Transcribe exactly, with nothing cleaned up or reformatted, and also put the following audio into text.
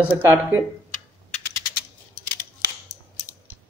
से काट के।